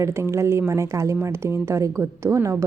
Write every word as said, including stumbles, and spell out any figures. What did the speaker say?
ಎರಡು ತಿಂಗಳಲ್ಲಿ ಮನೆ ಖಾಲಿ ಮಾಡ್ತೀವಿ ಅಂತ ಅವ್ರಿಗೆ ಗೊತ್ತು. ನಾವು.